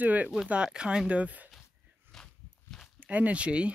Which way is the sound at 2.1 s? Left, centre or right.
Centre.